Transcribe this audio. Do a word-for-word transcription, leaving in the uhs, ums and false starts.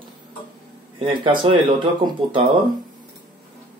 En el caso del otro computador,